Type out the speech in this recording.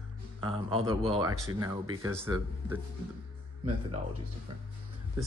Although, well, actually no, because the methodology is different.